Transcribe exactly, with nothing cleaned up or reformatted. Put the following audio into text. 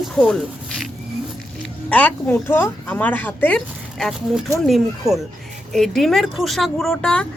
খোল এক মুঠো, আমার হাতের এক মুঠো নিমখোল। এই ডিমের খোসা গুঁড়োটা।